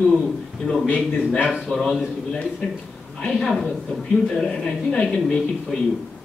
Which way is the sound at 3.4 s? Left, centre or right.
Centre.